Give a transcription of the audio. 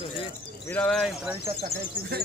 Sí. Mira, ve, entrevista a esta gente.